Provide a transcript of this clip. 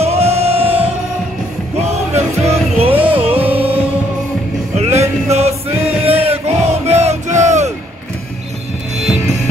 고명준, 오, 랜더스의 고명준.